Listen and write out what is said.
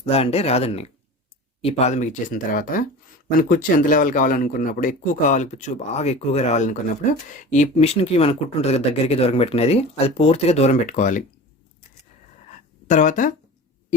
అంటే రాదండి. ఈ పాదం బిగించేసిన తర్వాత మన కుచ్చు ఎంత లెవెల్ కావాలనుకున్నప్పుడు, ఎక్కువ కావాలి కుచ్చు బాగా ఎక్కువగా రావాలనుకున్నప్పుడు ఈ మిషన్కి మన కుట్టు ఉంటుంది కదా దగ్గరికి దూరం పెట్టుకునేది, అది పూర్తిగా దూరం పెట్టుకోవాలి. తర్వాత.